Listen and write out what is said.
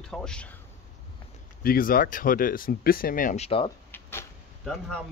Getauscht. Wie gesagt, heute ist ein bisschen mehr am Start. Dann haben